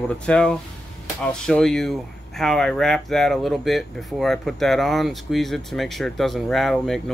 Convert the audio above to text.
Able to tell. I'll show you how I wrap that a little bit before I put that on, squeeze it to make sure it doesn't rattle, make